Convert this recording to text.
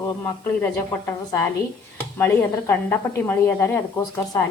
ಮಕ್ಳಿಗೆ ರಜೆ ಕೊಟ್ಟಾರ ಸಾಲಿ. ಮಳೆ ಅಂದ್ರೆ ಕಂಡಪಟ್ಟಿ ಮಳೆ ಅದ ರೀ, ಅದಕ್ಕೋಸ್ಕರ ಸಾಲಿ.